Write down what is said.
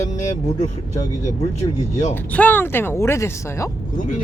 물을 저기 이제 물줄기지요. 소양강 때문에 오래됐어요? 그럼요.